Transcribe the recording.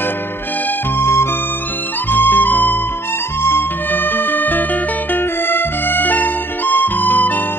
(no speech)